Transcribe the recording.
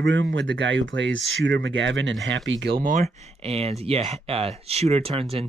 Room with the guy who plays Shooter McGavin and Happy Gilmore. And yeah, Shooter turns in.